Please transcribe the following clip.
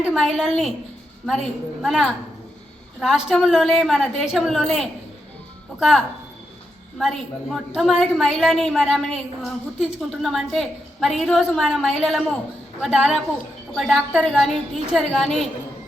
మహిళల్ని మరి మన రాష్ట్రంలోనే, మన దేశంలోనే ఒక మరి మొట్టమొదటి మహిళని మరి ఆమెని గుర్తించుకుంటున్నామంటే, మరి ఈరోజు మన మహిళలము ఒక దాదాపు ఒక డాక్టర్ కానీ, టీచర్ కానీ.